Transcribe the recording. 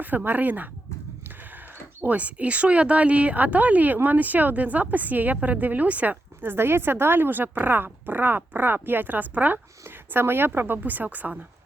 Марина. Ось, і що я далі? А далі у мене ще один запис є, я передивлюся. Здається, далі вже пра, пра, пра, п'ять раз пра. Це моя прабабуся Оксана.